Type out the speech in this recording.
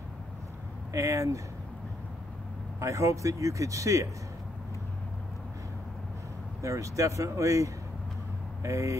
And I hope that you could see it. There is definitely a